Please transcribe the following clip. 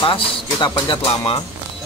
Atas kita pencet lama.